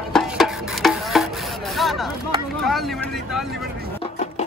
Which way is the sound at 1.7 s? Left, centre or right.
Centre.